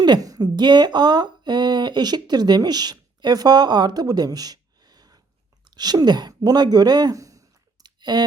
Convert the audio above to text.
Şimdi GA eşittir demiş. FA artı bu demiş. Şimdi buna göre